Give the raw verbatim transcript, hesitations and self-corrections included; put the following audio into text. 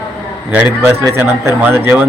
गाडीत बसल्याच्या नंतर माझं जेवण.